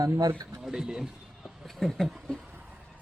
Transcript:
ನನ್ನ ಮಾರ್ಕ್. ನೋಡಿ.